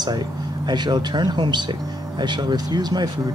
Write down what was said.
Sight. I shall turn homesick. I shall refuse my food.